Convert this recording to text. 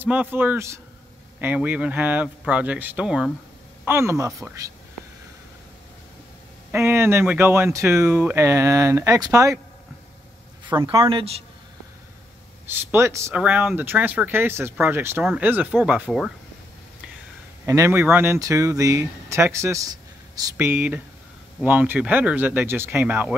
Mufflers, and we even have Project Storm on the mufflers. And then we go into an X-pipe from Carnage, splits around the transfer case as Project Storm is a 4x4. And then we run into the Texas Speed long tube headers that they just came out with.